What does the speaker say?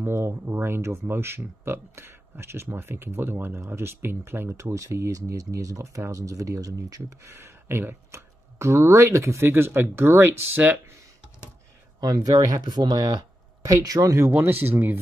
More range of motion. But that's just my thinking. What do I know? I've just been playing with toys for years and years and years and got thousands of videos on YouTube. Anyway, great looking figures, a great set. I'm very happy for my Patreon who won this. He's going to be